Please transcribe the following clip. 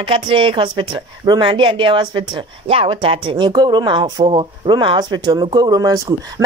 Catholic hospital, Roman deɛ hospital yɛ a wotate. Mekɔ Roman fo hɔ, Roman hospital, mekɔ Roman school.